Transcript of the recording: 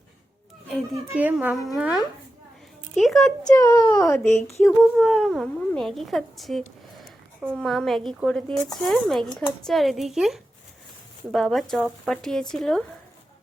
এদিকে মাম্মা কি করছো দেখি বাবা, মাম্মা ম্যাগি খাচ্ছে। ও মা ম্যাগি করে দিয়েছে, ম্যাগি খাচ্ছে। আর এদিকে বাবা চপ পাঠিয়েছিল।